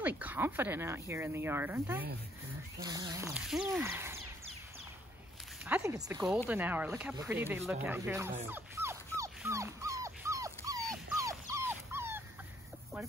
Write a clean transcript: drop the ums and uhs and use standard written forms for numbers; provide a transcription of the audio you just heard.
Really confident out here in the yard, aren't they? Yeah. I think it's the golden hour. Look how pretty they look out here in this light. What